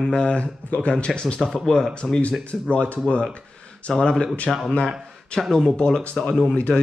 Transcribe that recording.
I've got to go and check some stuff at work, so I'm using it to ride to work. So I'll have a little chat on that. Chat normal bollocks that I normally do.